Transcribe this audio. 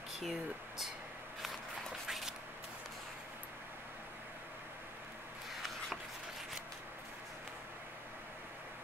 Cute.